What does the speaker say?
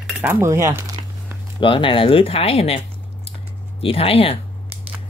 80 ha. Rồi cái này là lưới thái anh em, chỉ thái ha.